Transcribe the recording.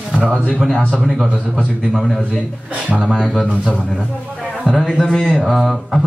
र अझै पनि आशा पनि गर्दछु पछिको दिनमा पनि अझै मलाई माया गर्नुहुन्छ भनेर। र एकदमै आफू।